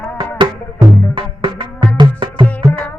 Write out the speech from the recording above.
আপন মানুষ চেনা।